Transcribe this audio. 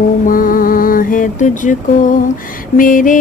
माँ है तुझको मेरे।